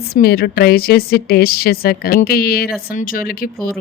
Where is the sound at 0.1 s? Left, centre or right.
Left.